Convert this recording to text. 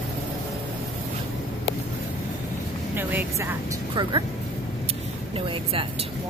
No eggs at Kroger. No eggs at